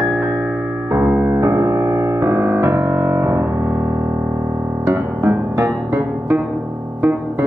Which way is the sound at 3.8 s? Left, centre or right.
Right.